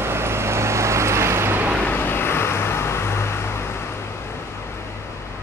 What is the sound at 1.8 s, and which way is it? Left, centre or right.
Vehicle, left.